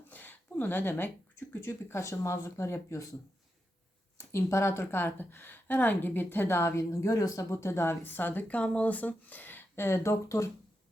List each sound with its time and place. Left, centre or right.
0.1 s a sound: left
1.6 s a woman's voice: left
4.3 s a woman's voice: left
7.6 s speech: left
9.8 s a woman's voice: left